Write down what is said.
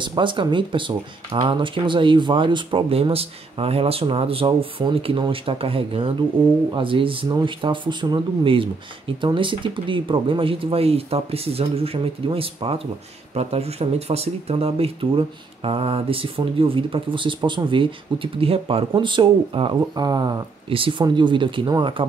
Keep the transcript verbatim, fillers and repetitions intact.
Basicamente, pessoal, ah, nós temos aí vários problemas ah, relacionados ao fone que não está carregando ou às vezes não está funcionando mesmo. Então, nesse tipo de problema, a gente vai estar precisando justamente de uma espátula para estar justamente facilitando a abertura ah, desse fone de ouvido para que vocês possam ver o tipo de reparo. Quando o seu, a, a, esse fone de ouvido aqui não acaba